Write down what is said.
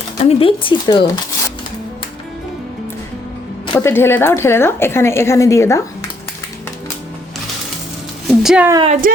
আমি দেখছি তো। ওতে ঢেলে দাও, ঢেলে দাও, এখানে এখানে দিয়ে দাও। যা যা।